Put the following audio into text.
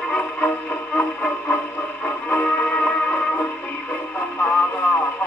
He brings her father.